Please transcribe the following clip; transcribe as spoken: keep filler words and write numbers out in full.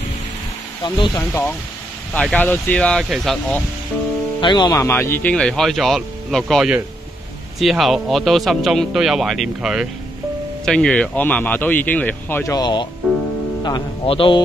咁都想講，大家都知啦。其實我喺我嫲嫲已經離開咗六個月之後，我都心中都有懷念佢。正如我嫲嫲都已經離開咗我，但我都。